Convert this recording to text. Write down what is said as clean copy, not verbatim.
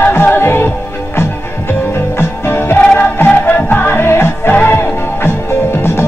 Get up, everybody, and sing.